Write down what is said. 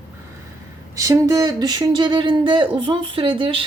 Şimdi düşüncelerinde uzun süredir